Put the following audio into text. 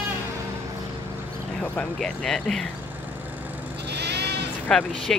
I hope I'm getting it. It's probably shaking.